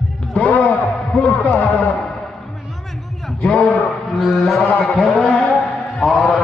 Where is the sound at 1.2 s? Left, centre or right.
Left.